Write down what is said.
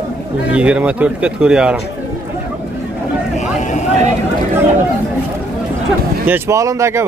24 ga 4,5. Necha olindi aka?